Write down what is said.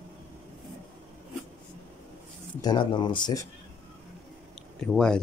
هنا عندنا المنصف اللي هو هذا.